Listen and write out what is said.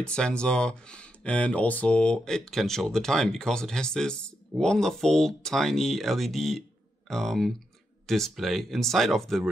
Sensor, and also it can show the time because it has this wonderful tiny LED display inside of the